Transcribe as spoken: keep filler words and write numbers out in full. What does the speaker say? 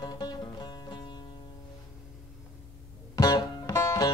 (no speech)